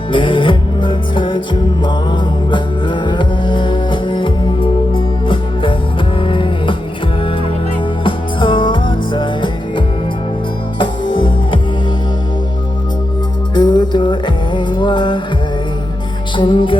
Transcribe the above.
ไม่เห็นว่าเธอจะมองบ้างเลย แต่ไม่เคย ท้อใจ รู้ตัวเองว่าให้ ฉันก็